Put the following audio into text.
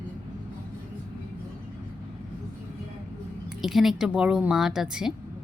এখানে একটা বড় মাঠ আছে।